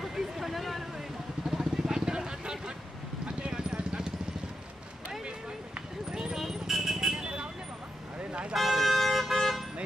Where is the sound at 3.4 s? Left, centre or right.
Right.